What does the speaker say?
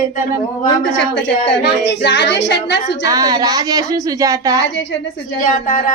ఉండు, చెప్తా చెప్తా. రాజేష్ అన్న, సుజాత. రాజేష్, సుజాత. రాజేష్ అన్న, సుజాత. సుజాత.